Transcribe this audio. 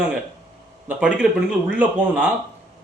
இந்த படிக்கிற பெண்கள் உள்ளே போகணும்னா.